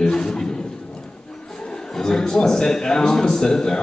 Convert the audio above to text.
What are you doing with the guitar? I was like, what? Set it down. I'm just gonna set it down.